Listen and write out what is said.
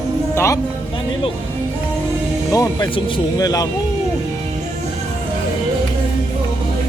ตอบด้านนี้ลูก โน่นไปสูงๆเลยเรานู่น